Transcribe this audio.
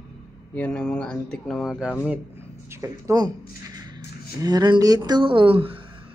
Yan ang mga antik na mga gamit. Tsaka ito. Meron dito, oh.